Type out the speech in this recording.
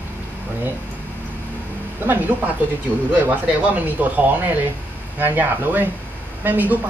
ตัวนี้ แล้วมันมีลูกปลาตัวจิ๋วๆอยู่ด้วยวะแสดงว่ามันมีตัวท้องแน่เลย งานหยาบแล้วเว้ยแม่งมีลูกปลา